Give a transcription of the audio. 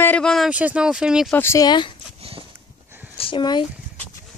Bo nam się znowu filmik popsuje. Trzymaj.